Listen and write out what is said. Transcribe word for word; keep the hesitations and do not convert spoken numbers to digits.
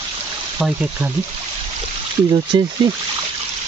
పైకి ఎక్కాలి. ఇది వచ్చేసి.